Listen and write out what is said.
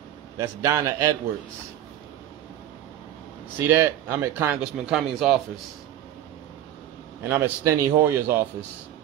That's Donna Edwards. See that? I'm at Congressman Cummings' office. And I'm at Steny Hoyer's office.